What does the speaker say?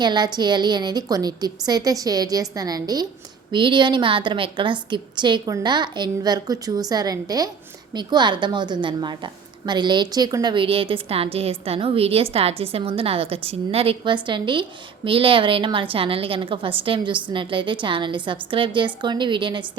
ఎలా చేయాలి అనేది కొన్ని టిప్స్ అయితే షేర్ చేస్తానండి. వీడియోని మాత్రం ఎక్కడ స్కిప్ చేయకుండా ఎండ్ వరకు చూసారంటే మీకు అర్థమవుతుందన్నమాట. మరి లేట్ చేయకుండా వీడియో అయితే స్టార్ట్ చేసేస్తాను. వీడియో స్టార్ట్ చేసే ముందు నాదొక చిన్న రిక్వెస్ట్ అండి. మీలో ఎవరైనా మన ఛానల్ని కనుక ఫస్ట్ టైం చూస్తున్నట్లయితే ఛానల్ని సబ్స్క్రైబ్ చేసుకోండి. వీడియో నచ్చితే